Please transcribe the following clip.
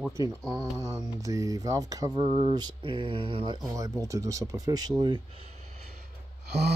Working on the valve covers, and I bolted this up officially.